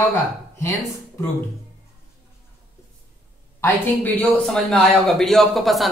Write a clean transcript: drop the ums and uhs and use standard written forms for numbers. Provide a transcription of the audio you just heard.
होगा? Hence proved. I think video समझ में आया होगा। वीडियो आपको पसंद।